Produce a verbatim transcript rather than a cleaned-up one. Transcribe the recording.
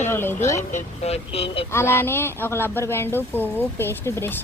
లేదు. అలానే ఒక రబ్బర్ బ్యాండ్, పువ్వు, పేస్ట్, బ్రష్.